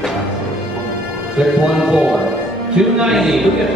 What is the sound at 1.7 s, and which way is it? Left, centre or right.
Speech, centre.